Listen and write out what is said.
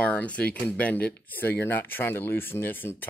Arm so you can bend it, so you're not trying to loosen this and